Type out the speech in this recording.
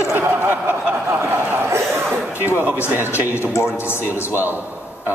Qwork obviously has changed the warranty seal as well.